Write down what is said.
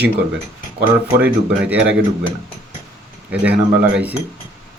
করবেন, করার পরেই ঢুকবে না, এর আগে ঢুকবে না। এই দেখেন আমরা লাগাইছি।